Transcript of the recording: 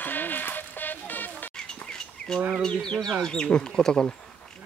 কতক্ষণ?